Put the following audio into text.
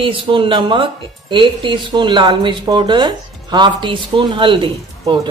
Teaspoon नमक, 1 teaspoon लाल मिर्च powder, half teaspoon हल्दी पाउडर।